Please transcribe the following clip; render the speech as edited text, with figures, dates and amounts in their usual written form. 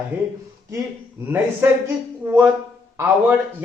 आहे की नैसर्गिक कुवत, आवड.